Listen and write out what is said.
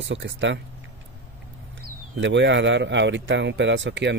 Que está. Le voy a dar ahorita un pedazo aquí a